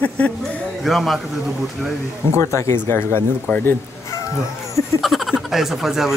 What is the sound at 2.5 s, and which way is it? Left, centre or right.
Speech, left.